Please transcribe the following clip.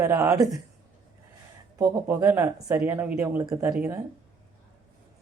வேறு ஆடுது. போக போக நான் சரியான வீடியோ உங்களுக்கு தருகிறேன்.